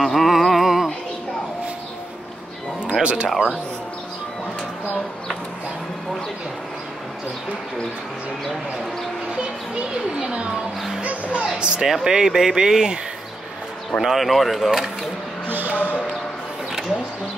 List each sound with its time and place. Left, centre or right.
0.0 s a sound: centre
3.0 s speech: right
3.3 s speech: centre
9.3 s music: right
11.0 s music: right
11.4 s a sound: right
11.9 s speech: centre
14.0 s speech: centre
15.4 s a sound: right